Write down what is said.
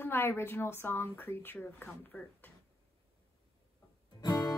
My original song, Creature of Comfort.